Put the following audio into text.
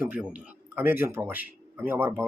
প্রিয় বন্ধুরা, আমি একজন প্রবাসী। আমি আমার।